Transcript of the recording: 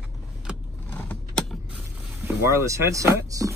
The wireless headsets.